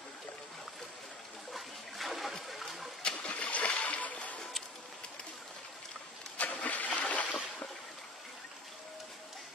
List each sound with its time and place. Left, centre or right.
1.5 s water: centre
3.0 s splash: left
6.3 s vehicle: left
7.1 s a sound: left